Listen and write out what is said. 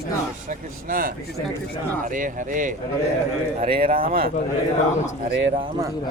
Krishna Krishna Hare Hare, Hare Rama Hare Rama.